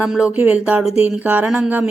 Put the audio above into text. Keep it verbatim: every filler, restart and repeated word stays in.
లోకి వెళ్తాడు. దీని కారణంగా.